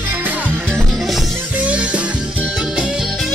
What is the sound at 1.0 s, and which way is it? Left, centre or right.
Music, centre.